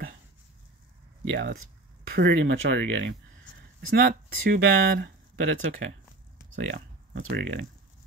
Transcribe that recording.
Yeah, that's pretty much all you're getting. It's not too bad, but it's okay. So yeah, that's what you're getting.